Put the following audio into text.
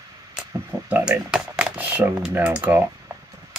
And put that in. So we've now got